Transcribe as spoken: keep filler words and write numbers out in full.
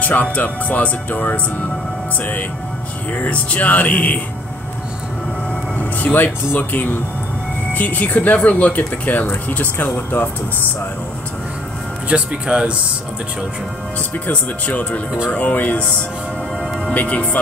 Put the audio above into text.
Chopped up closet doors and say, "Here's Johnny." He liked looking. He, he could never look at the camera. He just kind of looked off to the side all the time. Just because of the children. Just because of the children who were always making fun.